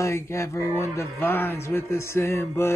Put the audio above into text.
Like everyone divides with the sin, but.